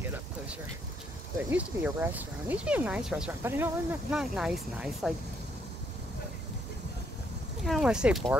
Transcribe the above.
Get up closer. But it used to be a restaurant. It used to be a nice restaurant, but I don't remember, not nice, nice. Like, I don't want to say bar.